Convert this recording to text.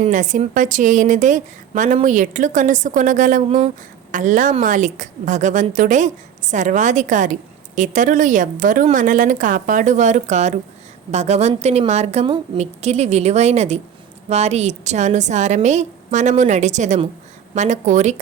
నశింపచేయనిదే మనము ఎట్లు కనుసుకొనగలము? అల్లా మాలిక్, భగవంతుడే సర్వాధికారి. ఇతరులు ఎవ్వరూ మనలను కాపాడువారు కారు. భగవంతుని మార్గము మిక్కిలి విలువైనది. వారి ఇచ్ఛానుసారమే మనము నడిచెదము. మన కోరిక.